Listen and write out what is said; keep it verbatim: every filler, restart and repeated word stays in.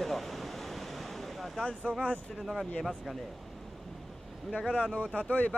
けど、断層が走ってるのが見えますがね。だからあの例えば。